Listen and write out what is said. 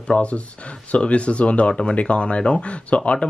Process services வந்து ஆட்டோமேட்டிக்காக on ஆகிடும். ஸோ.